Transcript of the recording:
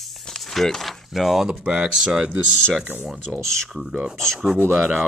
Okay, now on the back side, this second one's all screwed up. Scribble that out.